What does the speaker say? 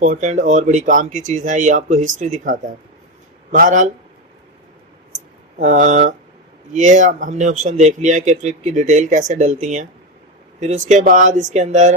Important और बड़ी काम की चीज़ है, ये आपको हिस्ट्री दिखाता है। बहरहाल ये हमने ऑप्शन देख लिया कि ट्रिप की डिटेल कैसे डलती हैं। फिर उसके बाद इसके अंदर।